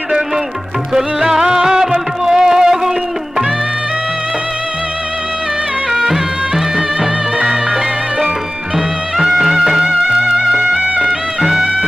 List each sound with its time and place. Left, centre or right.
0.9 s music: centre
5.9 s music: centre
7.4 s music: right
9.1 s music: centre
9.8 s music: right
11.3 s music: centre